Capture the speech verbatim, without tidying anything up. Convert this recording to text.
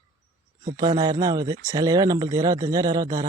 முப்பதனாயிரம் தான் ஆகுது. செலவே நம்மளுது இருபத்தஞ்சாயிரம் இருபத்தாறாயிரம்.